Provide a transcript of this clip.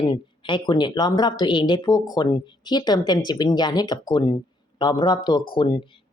ให้คุณเนี่ยล้อมรอบตัวเองด้วยผู้คนที่เติมเต็มจิตวิญญาณให้กับคุณ ล้อมรอบตัวคุณ